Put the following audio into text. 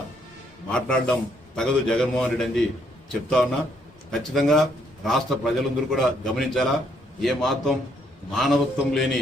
మాట్లాడడం తగదు జగన్మోహన్ రెడ్డి అని చెప్తా ఉన్నా. ఖచ్చితంగా రాష్ట్ర ప్రజలందరూ కూడా గమనించాలా, ఏ మాత్రం మానవత్వం లేని.